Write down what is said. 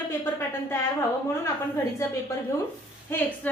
Paper pattern तयार व्हावं म्हणून आपण घडीचा पेपर घेऊन हे एक्स्ट्रा.